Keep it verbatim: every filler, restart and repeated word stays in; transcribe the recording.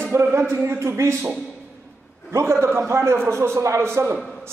Preventing you to be so? Look at the companion of Rasulullah.